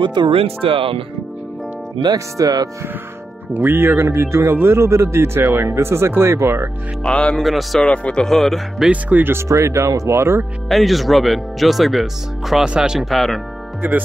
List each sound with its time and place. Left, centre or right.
0.0 s speech: right
2.0 s speech: right
3.5 s speech: right
7.0 s speech: centre
7.4 s speech: centre
7.8 s speech: centre
8.9 s speech: centre
9.3 s speech: right
10.7 s speech: centre
13.1 s speech: centre